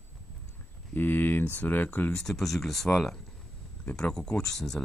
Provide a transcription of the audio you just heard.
In so rekli, vi ste pa že glasovala. Je prav, kako, če sem za.